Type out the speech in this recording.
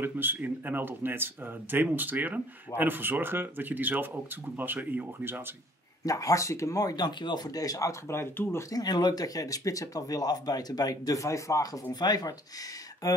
Algoritmes in ML.NET demonstreren. Wow. En ervoor zorgen dat je die zelf ook toe kunt passen in je organisatie. Nou, hartstikke mooi. Dankjewel voor deze uitgebreide toelichting. En leuk dat jij de spits hebt af willen afbijten bij de 5 vragen van Vijfhart.